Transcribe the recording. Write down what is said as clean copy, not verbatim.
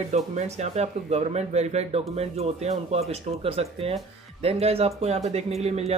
Documents, यहाँ पे आपको government verified document जो होते हैं उनको आप स्टोर कर सकते हैं। Then guys आपको यहाँ पे देखने के लिए मिल जाता।